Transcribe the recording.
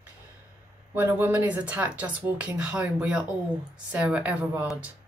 When a woman is attacked just walking home, we are all Sarah Everard.